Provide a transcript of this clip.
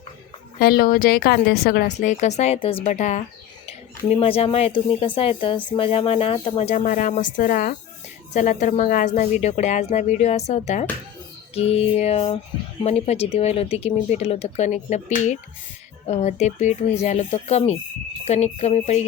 Hello, जय खानदेश सगळ्यासले. कसा येतस बठा? मी मजामा आहे, तुम्ही कसा येतस? मजामा ना? तर मजामा राहा, मस्त राहा. चला तर मग आज ना व्हिडिओकडे. आज ना व्हिडिओ असा होता की मनी फजिती व्हायला होती की मी भेटलं होतं कणिकनं पीठ, ते पीठ व्हायला होतं कमी, कणिक कमी पडी.